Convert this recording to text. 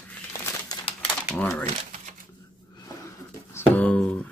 Alright. So,